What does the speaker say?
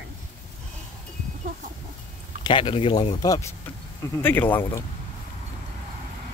Cat doesn't get along with the pups, but they get along with them.